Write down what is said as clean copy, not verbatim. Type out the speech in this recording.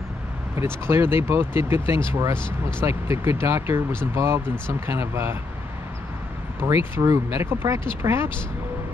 But it's clear they both did good things for us. Looks like the good doctor was involved in some kind of a breakthrough medical practice, perhaps?